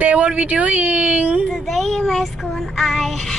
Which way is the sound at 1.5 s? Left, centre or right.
Centre.